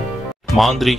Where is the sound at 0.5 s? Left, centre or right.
Centre.